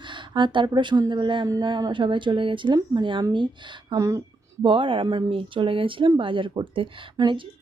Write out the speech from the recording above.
আর তারপরে সন্ধ্যাবেলায় আমরা সবাই চলে গেছিলাম, মানে আমি, বর আর আমার মেয়ে চলে গেছিলাম বাজার করতে। মানে।